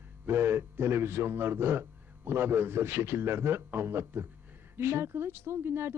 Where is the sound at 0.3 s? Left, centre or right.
Right.